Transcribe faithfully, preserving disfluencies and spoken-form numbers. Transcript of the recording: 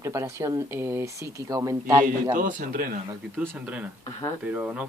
Preparación eh, psíquica o mental, digamos. Y Todo se entrena, la actitud se entrena. Ajá. Pero no.